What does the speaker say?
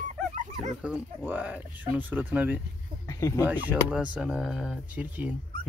Getir bakalım. Vay, şunun suratına bir. Maşallah sana. Çirkin.